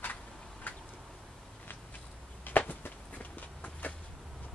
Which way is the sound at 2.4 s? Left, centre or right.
Left.